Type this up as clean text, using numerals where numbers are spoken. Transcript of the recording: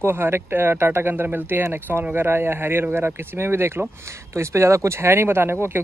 हर एक टाटा के अंदर मिलती है, नेक्सॉन वगैरह या हैरियर वगैरह आप किसी में भी देख लो। तो इस पर ज़्यादा कुछ है नहीं बताने को, क्योंकि।